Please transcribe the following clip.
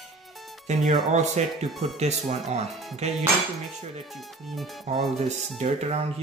Then you're all set to put this one on. Okay, you need to make sure that you clean all this dirt around here.